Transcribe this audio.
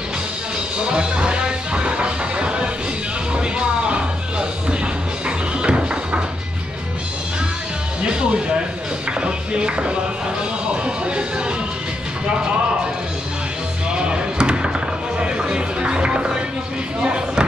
Nie pójdę.